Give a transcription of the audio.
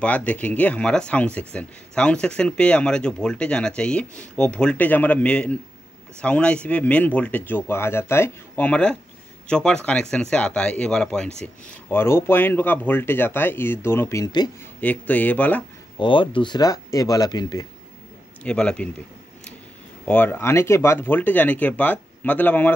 बाद देखेंगे हमारा sound section. Sound section पे हमारा जो वोल्टेज आना चाहिए वो वोल्टेज हमारा main sound IC पे मेन वोल्टेज जो कहा जाता है वो हमारा चॉपर कनेक्शन से आता है ये वाला पॉइंट से, और वो पॉइंट का वोल्टेज आता है इस दोनों पिन पे, एक तो ये वाला और दूसरा ये वाला पिन पे, ये वाला पिन पे। और आने के बाद वोल्टेज आने के बाद मतलब हमारा।